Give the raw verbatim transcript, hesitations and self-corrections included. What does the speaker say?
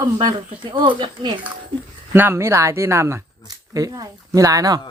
อมบาร์กโอ้ยักเนี่ย น้ำมีหลายที่น้ำน่ะเอ๊ะมีหลายเนาะ.